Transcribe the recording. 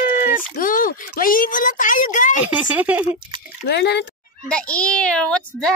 Let's go! May hipon na tayo, guys! Meron na rin. The ear. What's that?